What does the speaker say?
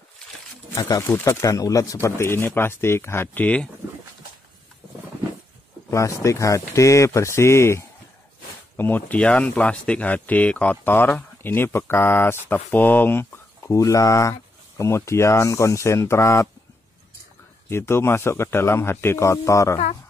Agak butek dan ulet seperti ini plastik HD. Plastik HD bersih. Kemudian plastik HD kotor, ini bekas tepung, gula, kemudian konsentrat, itu masuk ke dalam HD kotor.